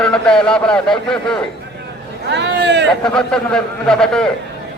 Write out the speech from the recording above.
లోపల దయచేసి రక్తపత్రం జరుగుతుంది కాబట్టి.